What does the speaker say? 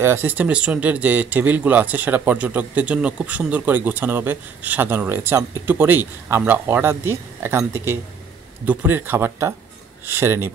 System রেস্টুরেন্টের যে টেবিলগুলো আছে সেটা পর্যটকদের জন্য খুব সুন্দর করে গোছানোভাবে সাজানো রয়েছে। একটু পরেই আমরা অর্ডার দিয়ে এখান থেকে দুপুরের খাবারটা সেরে নিব।